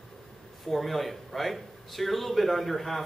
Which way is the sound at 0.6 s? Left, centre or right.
Centre.